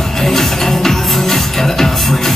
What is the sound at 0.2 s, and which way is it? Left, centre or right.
Music, centre.